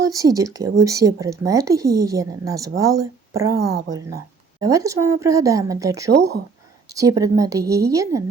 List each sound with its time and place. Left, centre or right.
0.0 s speech: centre
3.7 s a woman's voice: right
4.6 s speech: centre
6.1 s speech: right
6.9 s speech: centre